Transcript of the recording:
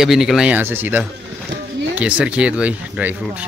अभी निकलना है यहाँ से सीधा केसर खेत भाई, ड्राई फ्रूट।